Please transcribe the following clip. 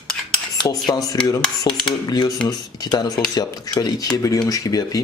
Sostan sürüyorum. Sosu biliyorsunuz, iki tane sos yaptık. Şöyle ikiye bölüyormuş gibi yapayım.